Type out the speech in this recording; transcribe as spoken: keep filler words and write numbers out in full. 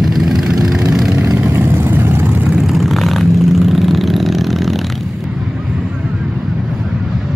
(no speech)